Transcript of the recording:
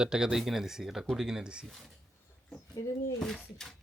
টাকা দিয়ে কিনে দিছি, এটা কোটি কিনে দিছি। এটা নিয়ে গেছি।